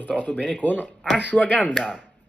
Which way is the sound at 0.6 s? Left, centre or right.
Left.